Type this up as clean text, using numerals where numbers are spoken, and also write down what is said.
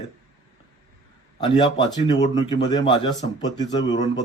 आणि या पाचही निवडणुकीमध्ये माझ्या संपत्तीचं विवरणपत्र.